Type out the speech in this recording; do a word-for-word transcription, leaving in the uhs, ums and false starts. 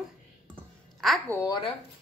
Agora,